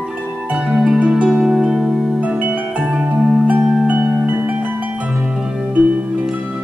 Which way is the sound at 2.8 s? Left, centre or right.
Right.